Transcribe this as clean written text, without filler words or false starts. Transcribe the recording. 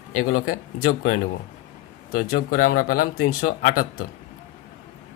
এগুলোকে যোগ করে নেব। তো যোগ করে আমরা পেলাম 378।